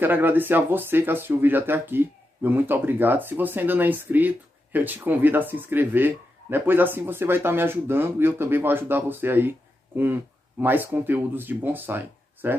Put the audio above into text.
Quero agradecer a você que assistiu o vídeo até aqui. Meu muito obrigado. Se você ainda não é inscrito, eu te convido a se inscrever, né? Pois assim você vai estar me ajudando e eu também vou ajudar você aí com mais conteúdos de bonsai, certo?